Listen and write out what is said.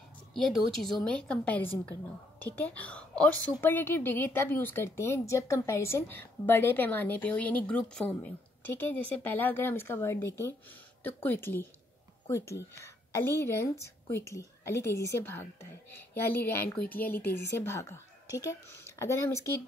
या दो चीज़ों में कंपैरिजन करना हो, ठीक है। और सुपरलेटिव डिग्री तब यूज़ करते हैं जब कंपैरिजन बड़े पैमाने पे हो, यानी ग्रुप फॉर्म में हो, ठीक है। जैसे पहला अगर हम इसका वर्ड देखें तो quickly, quickly, Ali runs quickly, Ali तेज़ी से भागता है, या अली रैन क्विकली, अली तेज़ी से भागा, ठीक है। अगर हम इसकी